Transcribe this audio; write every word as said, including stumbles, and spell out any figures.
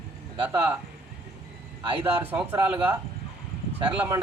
గత ఐదారు సంవత్సరాలుగా చర్ల మండలం.